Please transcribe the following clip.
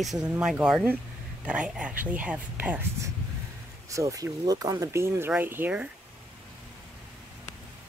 Places in my garden that I actually have pests. So if you look on the beans right here,